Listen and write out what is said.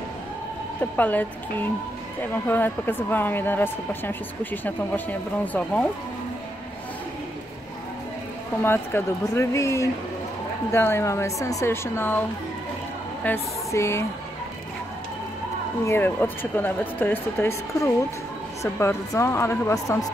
Te paletki. Ja wam chyba nawet pokazywałam jeden raz, chyba chciałam się skusić na tą właśnie brązową. Pomadka do brwi. Dalej mamy Sensational Essie. Nie wiem, od czego nawet to jest tutaj skrót za bardzo, ale chyba stąd.